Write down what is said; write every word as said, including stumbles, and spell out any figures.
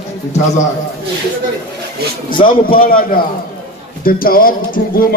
Ta za a Za mu fara da dattawa mutum goma.